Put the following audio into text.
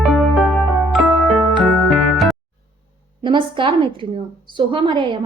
नमस्कार मैत्रिणी, सोहम आर्या या.